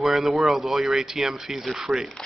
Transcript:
Anywhere in the world, all your ATM fees are free.